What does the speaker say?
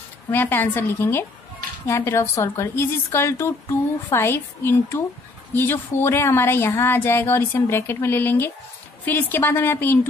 हम यहाँ पे आंसर लिखेंगे, यहाँ पे रफ सॉल्व कर, is equal to 2 5 into ये जो 4 है हमारा यहाँ आ जाएगा और इसे हम ब्रैकेट में ले लेंगे। फिर इसके बाद हम यहाँ पे इंटू।